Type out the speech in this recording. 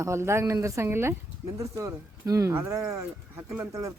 ಹೊಲ್ದಾಗ ನಿಂದ್ರಸಂಗಿಲ್ಲ? ನಿಂದಿರ್ತೇವ್ರಿ. ಆದ್ರೆ ಹಕ್ಕಲ್ ಅಂತೇಳಿ.